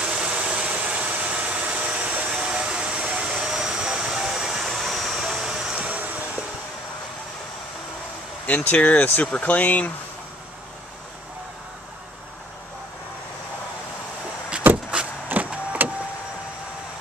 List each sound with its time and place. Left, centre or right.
0.0 s vehicle: right
2.4 s hair dryer: right
3.3 s hair dryer: centre
4.6 s vehicle: centre
5.8 s vehicle: right
8.5 s speech: left
14.7 s vehicle: right
15.3 s vehicle: right